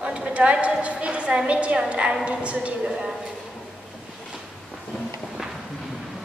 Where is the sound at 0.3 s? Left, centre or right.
Right.